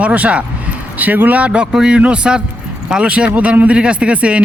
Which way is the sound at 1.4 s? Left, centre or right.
Right.